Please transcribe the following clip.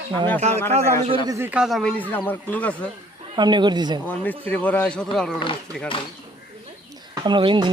কাজ আমি করে দিয়েছি, কাজ আমি নিয়েছি, আমার লোক আছে। আপনি করে দিয়েছেন? আমার মিস্ত্রি প্রায় 17-18টা মিস্ত্রি খাটাই। আপনার ইঞ্জিনিয়ার।